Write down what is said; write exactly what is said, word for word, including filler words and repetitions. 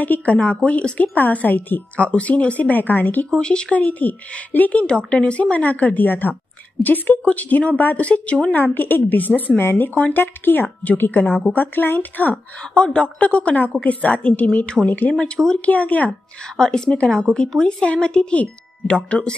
कि कनाको ही उसके पास आई थी और उसी ने उसे बहकाने की कोशिश करी थी, लेकिन डॉक्टर ने उसे मना कर दिया था। जिसके कुछ दिनों बाद उसे चोन नाम के एक बिजनेसमैन ने कांटेक्ट किया जो कि कनाको का क्लाइंट था, और डॉक्टर को कनाको के साथ इंटीमेट होने के लिए मजबूर किया गया और इसमें कनाको की पूरी सहमति थी। डॉक्टर उसे